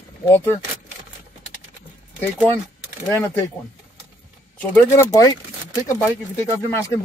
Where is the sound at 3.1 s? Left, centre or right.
Centre.